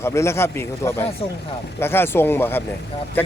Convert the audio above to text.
ครับหรือราคาปลีกทั่วๆไป ราคาส่งครับ ราคาทรงบ่ครับเนี่ย ครับ จัก